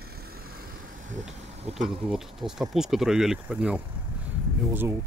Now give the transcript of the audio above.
Вот этот вот толстопуз, который велик поднял, его зовут.